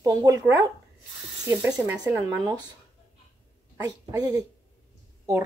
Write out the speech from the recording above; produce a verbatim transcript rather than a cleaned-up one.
Pongo el grout, siempre se me hacen las manos. Ay, ay, ay, ay.